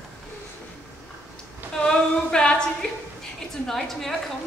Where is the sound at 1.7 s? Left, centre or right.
Centre.